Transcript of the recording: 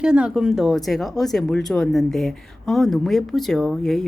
황견화금도 제가 어제 물 주었는데 너무 예쁘죠. 예,